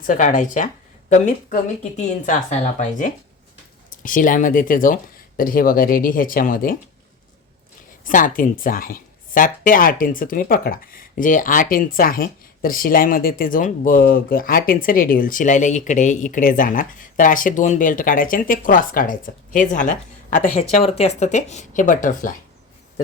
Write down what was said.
काढायच्या कमीत कमी किती इंच असायला पाहिजे शिलाईमध्ये ते जाऊन. तर हे बघा, रेडी ह्याच्यामध्ये 7 इंच आहे. 7 ते 8 इंच तुम्ही पकडा, म्हणजे 8 इंच आहे. तर शिलाईमध्ये ते जाऊन 8 इंच रेडी होईल. शिलाईला इकडे इकडे जाणार. तर असे दोन बेल्ट काढायचे आणि ते क्रॉस काढायचं. हे झालं. आता ह्याच्यावरती असतं ते हे बटरफ्लाय. तर.